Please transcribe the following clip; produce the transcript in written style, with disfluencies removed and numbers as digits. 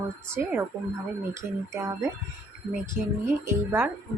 হচ্ছে এরকমভাবে মেখে নিতে হবে। মেখে নিয়ে এইবার।